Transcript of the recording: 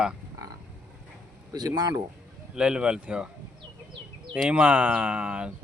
હા, પછી માંડવો. લલવલ થયો તો એમાં.